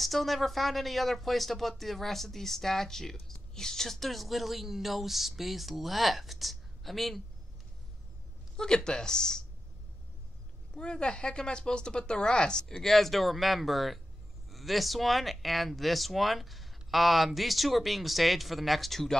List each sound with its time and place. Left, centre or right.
0.0 s speech: centre
8.5 s a woman's voice: centre
10.8 s a woman's voice: centre